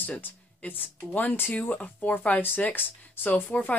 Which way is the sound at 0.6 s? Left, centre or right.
Left.